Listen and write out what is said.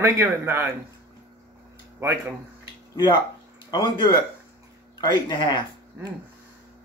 I'm gonna give it 9. Like them. Yeah, I'm gonna give it 8.5.